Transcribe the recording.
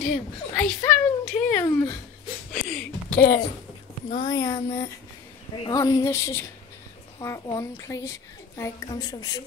Him! I found him! Okay, now I'm on. This is part one. Please like and subscribe.